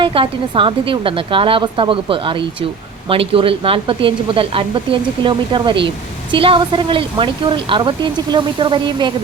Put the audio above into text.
കാറ്റിന് സാധ്യതയുണ്ടെന്ന് കാലാവസ്ഥാ വകുപ്പ് അറിയിച്ചു. മണിക്കൂറിൽ 45 മുതൽ 55 കിലോമീറ്റർ വരെയും ചില അവസരങ്ങളിൽ മണിക്കൂറിൽ 65 കിലോമീറ്റർ വരെയും വേഗതയിൽ.